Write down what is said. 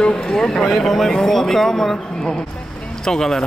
O corpo aí, vamos aí, vamos com calma, né? Então, galera,